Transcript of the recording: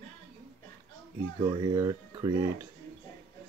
You go here, create.